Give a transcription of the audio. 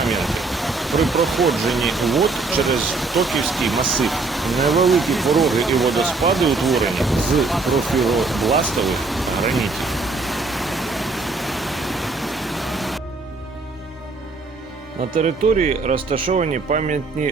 Кам'янки при проходженні вод через Токівський масив. Невеликі пороги і водоспади утворені з порфіробластових гранітів. На території розташовані пам'ятні